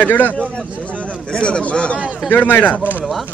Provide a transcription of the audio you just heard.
చూడు చూడు మైడా.